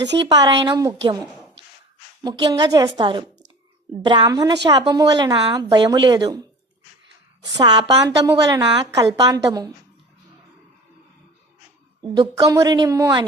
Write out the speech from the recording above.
పారాయణం ముఖ్యంగా చేస్తారు. బ్రాహ్మణ శాపము వలన భయము లేదు. శాపాంతము వలన కల్పాంతము దుఃఖమురినిమ్ము అని.